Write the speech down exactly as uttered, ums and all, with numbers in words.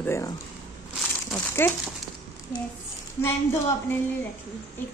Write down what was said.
देना। Okay. Yes, मैंने दो अपने लिए रखी, एक।